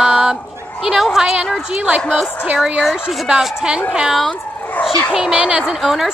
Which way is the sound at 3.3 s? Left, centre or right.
Centre.